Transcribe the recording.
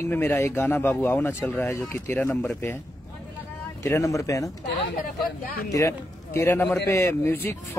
में मेरा एक गाना बाबू आओ ना चल रहा है, जो कि 13 नंबर पे है। 13 नंबर पे है ना? 13 नंबर पे म्यूजिक।